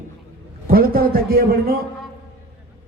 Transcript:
కొలతలు తగ్గియబడును.